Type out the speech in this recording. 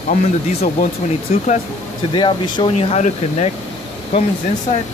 I'm in the Diesel 122 class. Today I'll be showing you how to connect Cummins Insight.